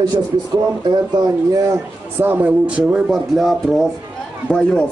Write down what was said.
С песком — это не самый лучший выбор для профбоев.